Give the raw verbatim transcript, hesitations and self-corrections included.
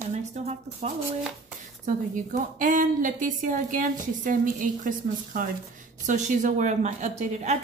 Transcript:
And I still have to follow it. So there you go. And Leticia, again, she sent me a Christmas card. So she's aware of my updated address.